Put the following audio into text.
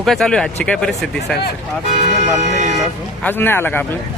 काय चालू आहे? आजची काय परिस्थिती सर? आज नाही, माल नाही येईल अजून. अजून नाही आला का आपलं?